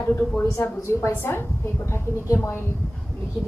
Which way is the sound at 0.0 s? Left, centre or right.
Left.